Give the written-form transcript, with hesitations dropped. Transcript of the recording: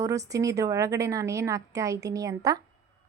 ತೋರಿಸ್ತೀನಿ ಇದ್ರ ಒಳಗಡೆ ನಾನು ಏನು ಹಾಕ್ತಾ ಇದ್ದೀನಿ ಅಂತ.